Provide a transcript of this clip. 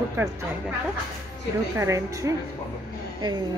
ঢোকার জায়গাটা, ঢোকার এন্ট্রি।